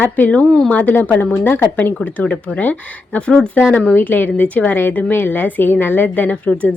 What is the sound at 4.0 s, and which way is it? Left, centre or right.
Speech, left.